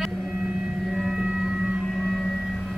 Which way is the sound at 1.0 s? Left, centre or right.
Centre.